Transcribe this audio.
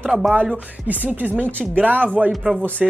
Trabalho e simplesmente gravo aí para você.